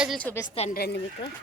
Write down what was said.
రోజులు చూపిస్తాను రండి మీకు.